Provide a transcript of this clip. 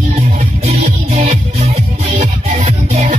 Bine, bine că suntem.